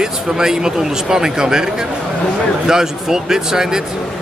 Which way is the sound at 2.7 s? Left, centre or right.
Centre.